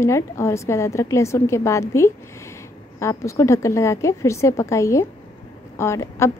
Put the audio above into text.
Minute. और उसके बाद अदरक लहसुन के बाद भी आप उसको ढक्कन लगा के फिर से पकाइए। और अब